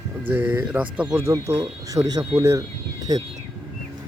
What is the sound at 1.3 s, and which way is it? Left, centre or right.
Speech, right.